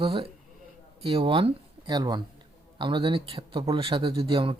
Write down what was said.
A1 L1। আমরা জানি ক্ষেত্রফলের সাথে যদি আমরা